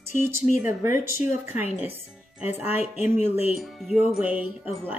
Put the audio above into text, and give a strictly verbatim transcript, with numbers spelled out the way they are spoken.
Teach me the virtue of kindness as I emulate your way of life.